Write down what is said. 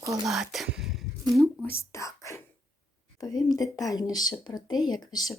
Шоколад. Ну, ось так. Повім детальніше про те, як вишивати.